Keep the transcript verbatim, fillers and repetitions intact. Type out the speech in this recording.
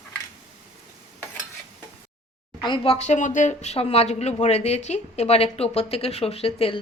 আমি বক্সের মধ্যে সব মাছগুলো ভরে দিয়েছি। এবার একটু ওপর থেকে সর্ষের তেল।